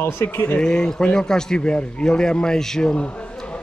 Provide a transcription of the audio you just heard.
Sei que Sim, quando ele cá estiver, ele é mais.